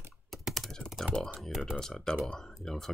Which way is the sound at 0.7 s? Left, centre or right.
Centre.